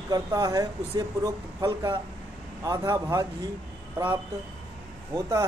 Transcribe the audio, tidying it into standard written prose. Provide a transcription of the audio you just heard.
करता है उसे पूर्वोक्त फल का आधा भाग ही प्राप्त होता।